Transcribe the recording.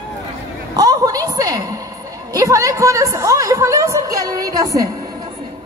অ, শুনিছে? এইফালে ক'ত আছে? অ, এইফালেওচোন গেলেৰীত আছে।